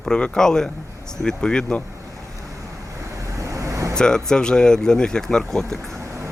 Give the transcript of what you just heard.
Привикали, відповідно. Це вже для них як наркотик.